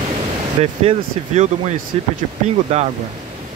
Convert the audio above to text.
Defesa Civil do município de Pingo d'Água.